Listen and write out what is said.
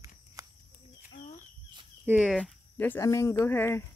Here, there's a mango here.